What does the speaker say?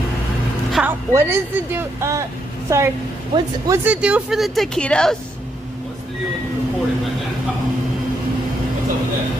How? What is the do? Sorry. What's the do for the taquitos? What's the deal with the recording right now? What's up with that?